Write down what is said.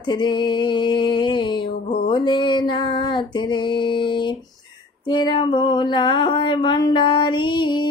रे, ओ भोलेनाथ रे। तेरा भोला है भंडारी।